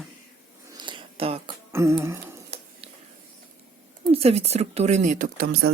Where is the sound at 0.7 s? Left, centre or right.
Centre.